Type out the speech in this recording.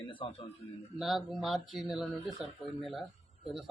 ఎన్ని సంవత్సరాల నుంచి ఉంది? నాకు మార్చి నెల నుండి సార్, పోయిన నెల, పోయిన.